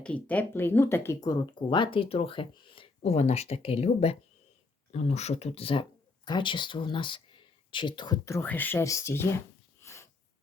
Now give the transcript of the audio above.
Такий теплий, ну, такий короткуватий трохи. Ну, вона ж таке любе. А ну, що тут за качество у нас? Чи хоч трохи шерсті є?